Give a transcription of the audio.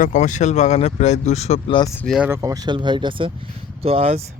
Commercial বাগানে প্রায় 200 plus rare ও commercial variety আছে। তো আজ